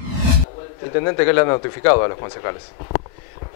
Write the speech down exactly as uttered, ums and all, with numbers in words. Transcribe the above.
Intendente, ¿qué le ha notificado a los concejales?